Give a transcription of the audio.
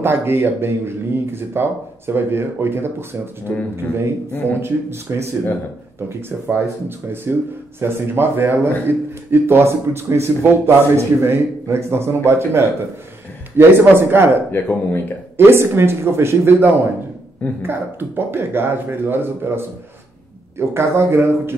Tagueia bem os links e tal, você vai ver 80% de todo mundo que vem, fonte desconhecida. Então o que que você faz com o desconhecido? Você acende uma vela e torce pro desconhecido voltar mês que vem, né? Que senão você não bate meta. E aí você fala assim: cara, E é comum, hein, cara? Esse cliente aqui que eu fechei veio da onde? Cara, tu pode pegar as melhores operações. Eu caso uma grana contigo.